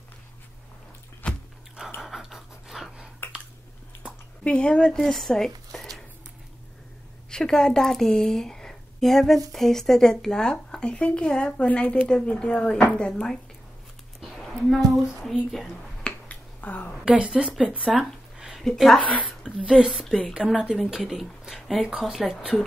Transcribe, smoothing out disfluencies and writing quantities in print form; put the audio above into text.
We have a dessert. Sugar Daddy. You haven't tasted it, love? I think you have when I did a video in Denmark. No, it's vegan. Oh. Guys, this pizza, it's this big. I'm not even kidding. And it costs like $2.